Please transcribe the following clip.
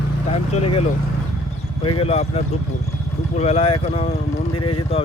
Time চলে গেল, হয়ে গেল আপনার দুপুরবেলা। এখনও মন্দিরে যেতে হবে।